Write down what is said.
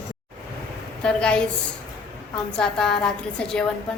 तर गाईज, आमचं आता रात्रीचं जेवण पण.